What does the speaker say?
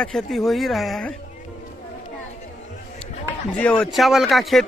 खेती हो ही रहा है जी, वो चावल का खेत।